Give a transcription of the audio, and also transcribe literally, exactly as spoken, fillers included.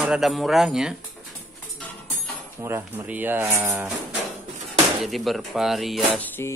Rada murahnya, murah meriah. Jadi bervariasi.